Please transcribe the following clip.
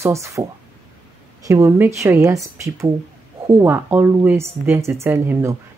Resourceful. He will make sure he has people who are always there to tell him no.